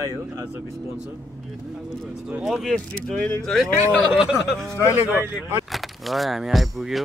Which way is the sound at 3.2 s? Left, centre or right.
Centre.